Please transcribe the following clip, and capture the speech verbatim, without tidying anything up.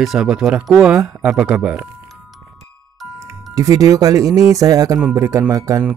Sahabat Farahqua, apa kabar? Di video kali ini saya akan memberikan makan.